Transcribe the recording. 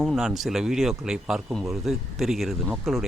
நான் சில வீடியோக்களை பார்க்கும்பொழுது தெரிகிறது. மக்களுடைய.